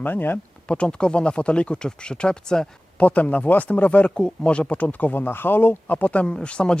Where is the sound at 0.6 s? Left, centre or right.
Left.